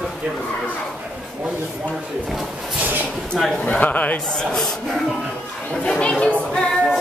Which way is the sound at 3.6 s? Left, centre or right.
Left.